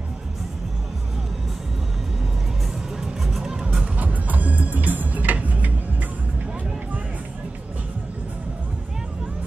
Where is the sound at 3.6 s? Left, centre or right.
Right.